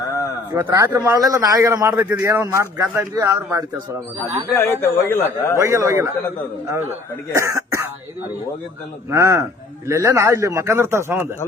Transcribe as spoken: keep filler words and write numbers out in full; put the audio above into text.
ಇವತ್ ರಾತ್ರಿ ಮಾಡಲಿಲ್ಲ, ನಾಯಿಗಾರ ಮಾಡ್ದೈತಿ. ಏನೋ ಒಂದ್ ಮಾಡ್ ಗದ್ದ ಅಂದ್ವಿ, ಆದ್ರ ಮಾಡ್ತೇವೆ ಸೊಳ. ಅದಿಲ್ಲೇ ಐತೆ, ಹೋಗಿಲ್ಲ ಅದ. ಹೋಗಿಲ್ಲ, ಹೋಗಿಲ್ಲ. ಹೌದು. ಅಡಿಗೆ ಅದು ಹೋಗಿದ್ದಲ್ಲ. ಹಾ, ಇಲ್ಲೆಲ್ಲೇ ನಾ ಇಲ್ಲಿ ಮಕ್ಕಂದಿರ್ತಾವ ಸಂಬಂಧ.